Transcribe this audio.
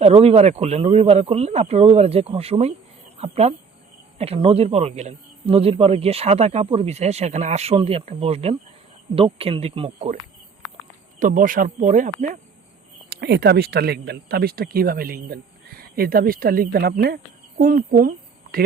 রবিবারে করলেন, আপনি রবিবারে যে কোনো সময় আপনার একটা নদীর পাড়ে গেলেন, নদীর পাড়ে গিয়ে সাদা কাপড় বিছায় সেখানে আসন দিয়ে আপনি বসলেন দক্ষিণ দিক মুখ করে। তো বসার পরে আপনি এই তাবিজটা লিখবেন। তাবিজটা কীভাবে লিখবেন? এই তাবিজটা লিখবেন আপনি কুমকুম, ঠিক।